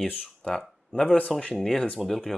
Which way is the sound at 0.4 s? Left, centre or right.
Left.